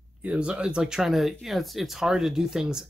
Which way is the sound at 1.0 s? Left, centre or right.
Centre.